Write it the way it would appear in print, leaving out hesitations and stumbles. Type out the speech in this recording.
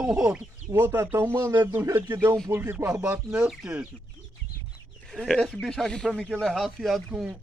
O outro é tão maneiro do jeito que deu um pulo que quase bate nesse queixo. Esse bicho aqui pra mim que ele é raciado com.